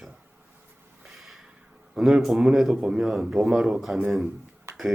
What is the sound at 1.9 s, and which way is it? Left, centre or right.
Speech, centre.